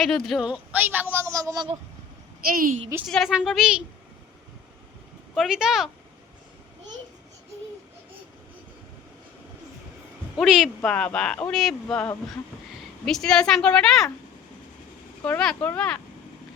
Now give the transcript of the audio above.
রুদ্র, ওই মাগো মাগো মাগো মাগো, এই বৃষ্টি জলে স্নান করবি? করবি তো? ওরে বাবা, ওরে বাবা, বৃষ্টি জলে স্নান করবা না? করবা করবা।